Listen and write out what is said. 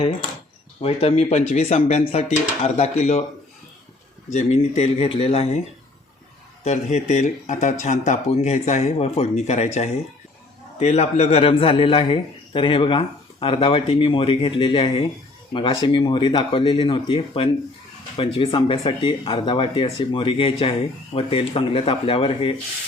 व इथं मी 25 आंब्यांसाठी अर्धा किलो जमिनी तेल घेतलेलं आहे. तर हे तेल आता छान तापवून घ्यायचं आहे व फोडणी करायची आहे. तेल आपलं गरम झालेलं आहे. तर हे बघा, अर्धा वाटी मी मोहरी घेतलेली आहे. मग अशी मी मोहरी दाखवलेली नव्हती, पण 25 आंब्यासाठी अर्धा वाटी अशी मोहरी घ्यायची आहे व तेल चांगलं तापल्यावर हे.